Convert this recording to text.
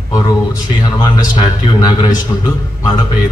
ഒരു ശ്രീ ഹനുമാന്റെ statue inauguration ഉണ്ട് മാടപ്പ.